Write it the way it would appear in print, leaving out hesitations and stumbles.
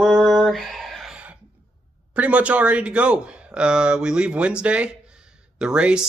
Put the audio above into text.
We're pretty much all ready to go. We leave Wednesday. The race